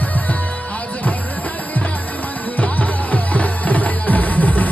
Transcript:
आज भर.